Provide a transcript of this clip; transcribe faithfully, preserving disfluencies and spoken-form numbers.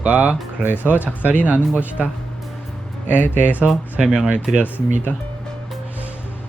가 그래서 작살이 나는 것이다 에 대해서 설명을 드렸습니다.